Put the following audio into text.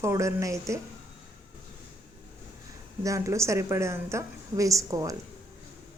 పౌడర్ని అయితే దాంట్లో సరిపడేంత వేసుకోవాలి.